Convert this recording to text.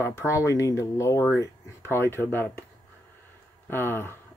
I probably need to lower it probably to about a